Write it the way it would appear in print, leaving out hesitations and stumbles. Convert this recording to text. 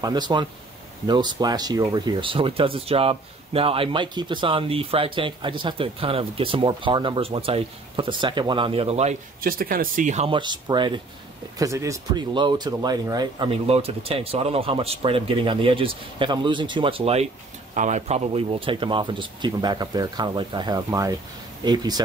On this one, no splashy over here. So it does its job. Now, I might keep this on the FragTank. I just have to kind of get some more par numbers once I put the second one on the other light, just to kind of see how much spread, because it is pretty low to the lighting, right? I mean, low to the tank. So I don't know how much spread I'm getting on the edges. If I'm losing too much light, I probably will take them off and just keep them back up there, kind of like I have my AP7.